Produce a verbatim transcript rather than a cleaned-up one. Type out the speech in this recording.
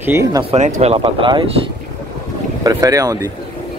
Aqui na frente, vai lá pra trás. Prefere aonde?